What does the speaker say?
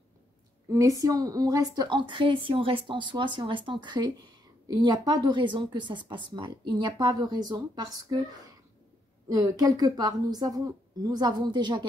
Mais si on reste ancré, si on reste en soi, si on reste ancré, il n'y a pas de raison que ça se passe mal. Il n'y a pas de raison parce que quelque part, nous avons déjà